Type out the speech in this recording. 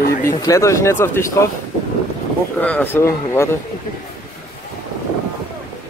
Wie kletter ich denn jetzt auf dich drauf? Achso, warte.